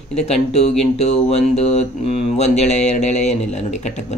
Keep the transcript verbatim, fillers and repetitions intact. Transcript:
ಇದಕ್ಕೆ ಅಂಟು ಗಿಂಟು ಒಂದು ಒಂದೆಳೆ ಎರಡೆಳೆ ಏನಿಲ್ಲ ನೋಡಿ, ಕಟ್ಟಕ್ಕೆ.